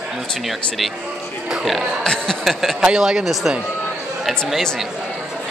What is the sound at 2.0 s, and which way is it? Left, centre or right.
Speech, centre.